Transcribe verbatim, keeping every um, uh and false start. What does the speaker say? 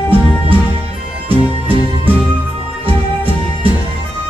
(no speech)